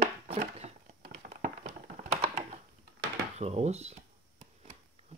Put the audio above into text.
Zack. Raus.